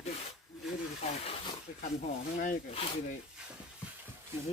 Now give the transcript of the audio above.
มื้ออื่นเขาไปคันห่อข้างในก็คือสิได้